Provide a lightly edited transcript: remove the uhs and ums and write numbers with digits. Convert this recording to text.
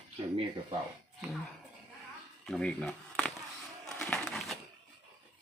เมฆกระเป๋า น้ำอีกเนาะ